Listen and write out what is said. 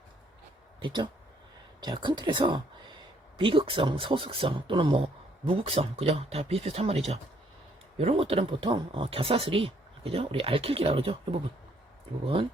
됐죠? 자, 큰 틀에서 비극성, 소수성 또는 뭐 무극성, 그죠? 다 비슷비슷한 말이죠. 이런 것들은 보통 곁사슬이, 그죠? 우리 알킬기라고 그러죠. 이 부분. 이 부분.